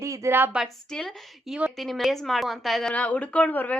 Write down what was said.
ಇದ್ದೀರಾ, but still ಈ ವ್ಯಕ್ತಿ ನಿಮ್ಮ ಮಾಡು ಅಂತ ಇದನ್ನ ಹುಡ್ಕೊಂಡು ಬರ್ಬೇಕು.